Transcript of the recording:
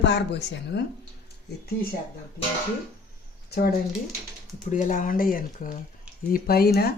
పారబోసాను. ఇది తీసేద్దాం ప్లేటు. చూడండి ఇప్పుడు ఇలా ఉండయి అనుకో, ఈ పైన.